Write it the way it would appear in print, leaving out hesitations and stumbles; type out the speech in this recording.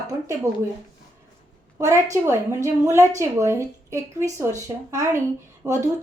आपण ते बघूया. वराचे वय म्हणजे मुलाचे वय हे 21 वर्ष आणि वधू.